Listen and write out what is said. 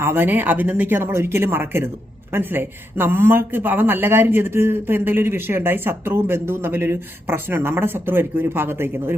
അവനെ അഭിനന്ദിക്കാൻ നമ്മൾ ഒരിക്കലും മറക്കരുത്. മനസ്സിലായി? നമ്മൾക്ക് ഇപ്പോൾ അവൻ നല്ല കാര്യം ചെയ്തിട്ട് ഇപ്പോൾ എന്തെങ്കിലും ഒരു വിഷയം ഉണ്ടായി, ശത്രുവും ബന്ധുവും തമ്മിലൊരു പ്രശ്നമുണ്ട്. നമ്മുടെ ശത്രുവായിരിക്കും ഒരു ഭാഗത്തേക്കുന്നത്, ഒരു